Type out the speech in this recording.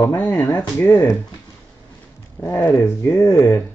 Man, that's good. That is good.